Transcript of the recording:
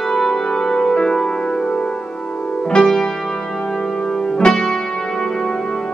(no speech)